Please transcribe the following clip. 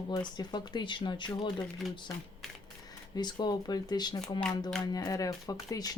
Області фактично чого доб'ються? Військово-політичне командування РФ фактично.